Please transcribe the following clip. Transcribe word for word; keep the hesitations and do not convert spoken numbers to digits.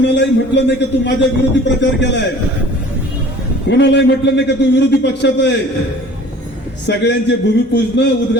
कोणालाही म्हटलं नाही की तू माझ्या विरोधी प्रचार केलाय, कोणालाही म्हटलं नाही की तू विरोधी पक्षाचा आहे. सगळ्यांचे भूमिपूजन उद्घाटन.